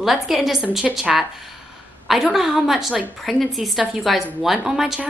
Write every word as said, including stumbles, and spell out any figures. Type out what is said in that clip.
Let's get into some chit chat. I don't know how much like pregnancy stuff you guys want on my channel.